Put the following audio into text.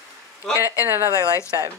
In another lifetime.